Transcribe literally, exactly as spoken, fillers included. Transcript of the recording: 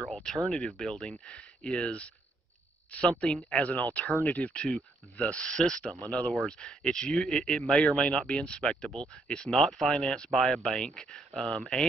Alternative building is something as an alternative to the system. In other words, it's you. It, it may or may not be inspectable. It's not financed by a bank, um, and.